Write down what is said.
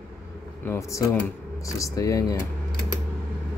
Но в целом состояние.